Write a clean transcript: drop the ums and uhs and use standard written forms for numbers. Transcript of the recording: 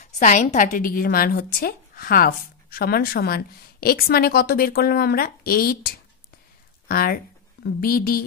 Sign 30 ডিগ্রির মান হচ্ছে হাফ, সমান সমান এক্স মানে কত বের করলাম আমরা? 8, আর বিডি।